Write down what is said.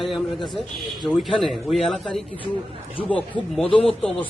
আমার কাছে যে ওইখানে ওই এলাকারই কিছু যুবক খুব মদমত্ত অবস্থা।